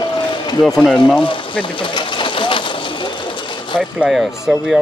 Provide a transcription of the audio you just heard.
Du er fornøyd med han? Veldig fornøyd. Pipe layer, so we are.